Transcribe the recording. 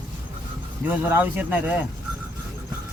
दिवसभर आयुष्य येत नाही रे.